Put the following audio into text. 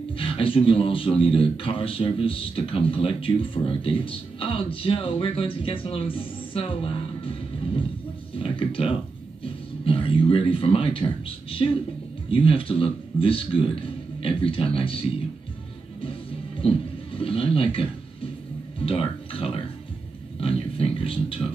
I assume you'll also need a car service to come collect you for our dates? Oh, Joe, we're going to get along so well. I could tell. Are you ready for my terms? Shoot. You have to look this good every time I see you. And I like a dark color on your fingers and toes.